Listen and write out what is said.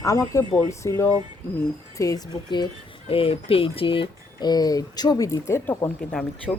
আমাকে বলছিল ফেসবুকে পেজে ছবি দিতে, তখন কিন্তু আমি ছবি।